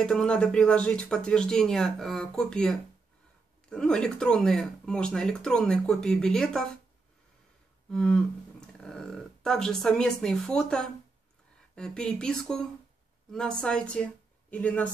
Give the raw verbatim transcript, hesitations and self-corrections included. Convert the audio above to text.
Поэтому надо приложить в подтверждение копии, ну, электронные, можно электронные копии билетов, также совместные фото, переписку на сайте или на